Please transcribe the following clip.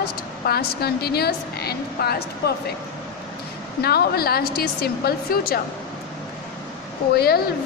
Past continuous and past perfect. Now our last is simple future. Koyal.